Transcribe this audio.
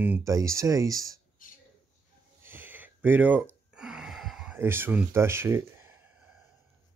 36, pero es un talle.